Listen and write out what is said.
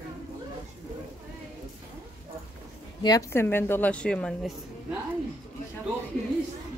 Yap sen, ben dolaşıyorum annesi. Nein, doch nicht.